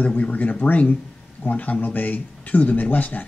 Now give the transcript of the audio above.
We were going to bring Guantanamo Bay to the Midwest.